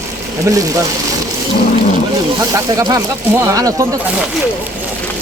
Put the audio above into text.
ให้มันลึงก่อน มันลึง ทั้งตักใส่กับห้ำกับหัวอาหารเราต้มด้วยกันหมด